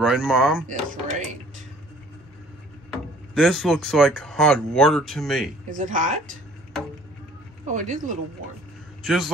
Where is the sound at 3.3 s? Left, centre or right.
Centre.